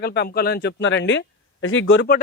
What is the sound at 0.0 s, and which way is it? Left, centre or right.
Speech, left.